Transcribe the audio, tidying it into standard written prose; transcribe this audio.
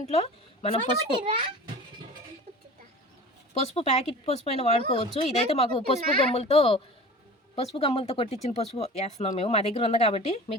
దీంట్లో మనం పసుపు ప్యాకెట్ పసుపు అయినా వాడుకోవచ్చు. ఇదైతే మాకు పసుపు గమ్ములతో కొట్టించిన పసుపు వేస్తున్నాం మేము, మా దగ్గర ఉంది కాబట్టి.